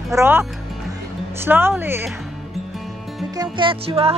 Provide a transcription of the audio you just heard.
Rock, slowly. We can catch you up.